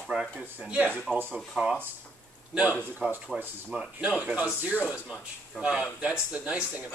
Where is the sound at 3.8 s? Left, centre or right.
Centre.